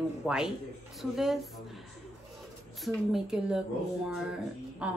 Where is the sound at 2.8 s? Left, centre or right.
Centre.